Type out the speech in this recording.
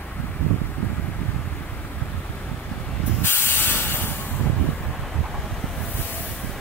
(no speech)